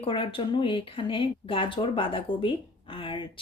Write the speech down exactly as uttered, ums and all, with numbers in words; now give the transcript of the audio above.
করার জন্য এখানে গাজর, বাঁধাকপি আর